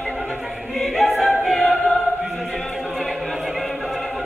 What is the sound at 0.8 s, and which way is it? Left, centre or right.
Choir, centre.